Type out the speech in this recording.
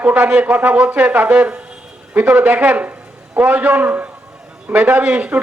কোটা নিয়ে কথা বলছে তাদের ভিতরে দেখেন কয়জন মেধাবী স্টুডেন্ট।